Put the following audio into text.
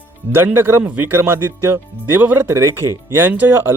दंडक्रम विक्रमादित्य देवव्रत रेखे यांच्या या.